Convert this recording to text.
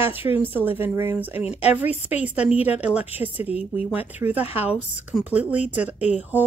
Bathrooms, the living rooms, I mean, every space that needed electricity, we went through the house completely, did a whole